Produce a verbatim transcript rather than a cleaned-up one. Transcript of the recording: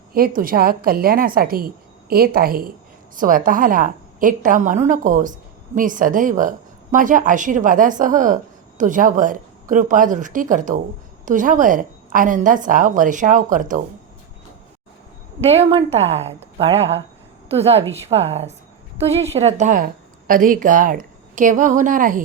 हे तुझ्या कल्याणासाठी येत आहे. स्वतःला एकटा मानू नकोस. मी सदैव माझ्या आशीर्वादासह तुझ्यावर कृपादृष्टी करतो, तुझ्यावर आनंदाचा वर्षाव करतो. देव म्हणतात, बाळा, तुझा विश्वास, तुझी श्रद्धा अधिक गाढ केव्हा होणार आहे?